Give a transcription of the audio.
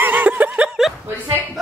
What'd you say?